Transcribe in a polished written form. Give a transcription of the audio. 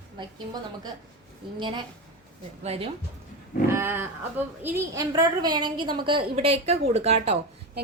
വയ്ക്കുമ്പോൾ നമുക്ക് ഇങ്ങനെ വരും. അപ്പം ഇനി എംബ്രോയ്ഡറി വേണമെങ്കിൽ നമുക്ക് ഇവിടെയൊക്കെ കൊടുക്കാം കേട്ടോ.